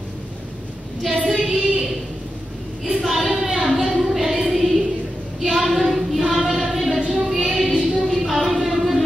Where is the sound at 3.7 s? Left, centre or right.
Centre.